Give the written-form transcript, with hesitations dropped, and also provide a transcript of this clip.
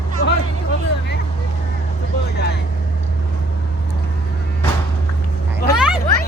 ซุปเปอร์ใหญ่